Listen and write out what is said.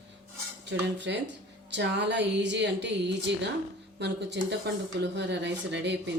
చూడండి ఫ్రెండ్స్, చాలా ఈజీ అంటే ఈజీగా మనకు చింతపండు పులిహోర రైస్ రెడీ అయిపోయింది.